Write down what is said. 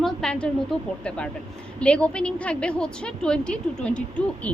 প্যান্টের মতো পরতে পারবেন। লেগ ওপেনিং থাকবে হচ্ছে 20 to 22 inch.